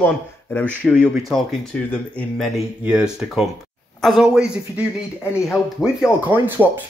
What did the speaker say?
And I'm sure you'll be talking to them in many years to come. As always, if you do need any help with your coin swaps,